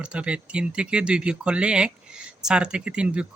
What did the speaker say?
করতে হবে। 3 থেকে 2 বিয়োগ করলে 1, 4 থেকে 3 বিয়োগ।